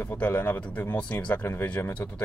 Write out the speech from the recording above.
Fotele, nawet gdy mocniej w zakręt wejdziemy, to tutaj